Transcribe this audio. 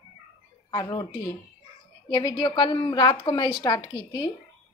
और रोटी। ये वीडियो कल रात को मैं स्टार्ट की थी।